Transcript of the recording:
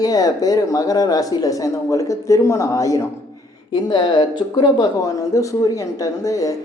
பேர் மகர ராசியில் சேர்ந்தவங்களுக்கு திருமணம் ஆயிரும். இந்த சுக்கிர பகவான் வந்து சூரியன்கிட்டருந்து.